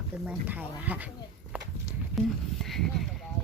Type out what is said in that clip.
ไปเมืองไทยนะคะ